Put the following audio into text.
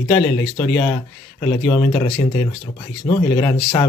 Vital en la historia relativamente reciente de nuestro país, ¿no? El gran sabio.